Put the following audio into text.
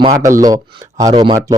మాటల్లో, ఆరో మాటలో.